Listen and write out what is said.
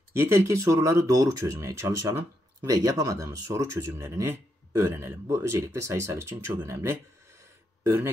Yeter ki soruları doğru çözmeye çalışalım ve yapamadığımız soru çözümlerini öğrenelim. Bu özellikle sayısal için çok önemli. Örnek.